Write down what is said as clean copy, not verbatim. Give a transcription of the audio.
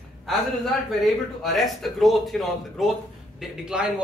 As a result, we're able to arrest the growth, the growth decline.